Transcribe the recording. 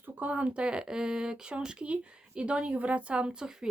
Kocham te książki i do nich wracam co chwilę.